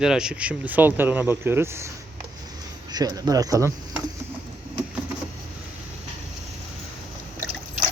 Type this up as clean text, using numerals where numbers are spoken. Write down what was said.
Açık. Şimdi sol tarafına bakıyoruz. Şöyle bırakalım.